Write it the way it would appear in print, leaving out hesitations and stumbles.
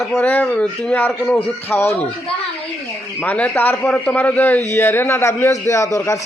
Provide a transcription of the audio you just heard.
তারপরে তুমি আর কোনো ওষুধ খাওয়াওনি? ওষুধ আর আনাইনি আর। মানে তারপরে তোমার ওই যে ইয়ে না WS দেওয়া দরকার।